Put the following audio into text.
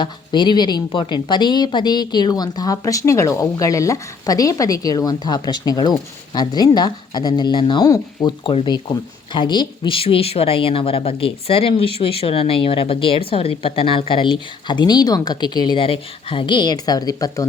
Very very important, ಪದೇ ಪದೇ ಕೇಳುವಂತಹ ಪ್ರಶ್ನೆಗಳು ಅವುಗಳೆಲ್ಲ, ಪದೇ ಪದೇ ಕೇಳುವಂತಹ ಪ್ರಶ್ನೆಗಳು. ಆದ್ದರಿಂದ ಅದನ್ನೆಲ್ಲ ನಾವು ಓದ್ಕೊಳ್ಬೇಕು. ಹಾಗೆ ವಿಶ್ವೇಶ್ವರಯ್ಯನವರ ಬಗ್ಗೆ, ಸರ್ ಎಂ ವಿಶ್ವೇಶ್ವರಯ್ಯನವರ ಬಗ್ಗೆ 2024ರಲ್ಲಿ 15 ಅಂಕಕ್ಕೆ ಕೇಳಿದ್ದಾರೆ. ಹಾಗೆ 2021.